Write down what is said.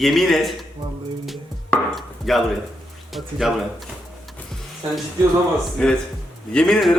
Yemin et. Vallahi billahi. Gel buraya. Atacağım. Gel buraya. Sen ciddi olamazsın. Evet. Yemin ederim.